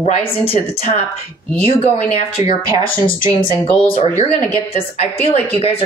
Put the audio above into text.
Rising to the top, you going after your passions, dreams, and goals, or you're going to get this. I feel like you guys are